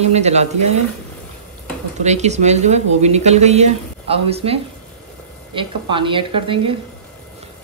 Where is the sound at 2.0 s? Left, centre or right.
Right.